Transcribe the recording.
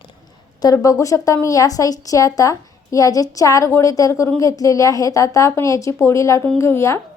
तर बघू शकता मी या साईजचे आता याचे 4 गोळे तयार करून घेतलेले आहेत. आता आपण याची पोळी लाटून घेऊया.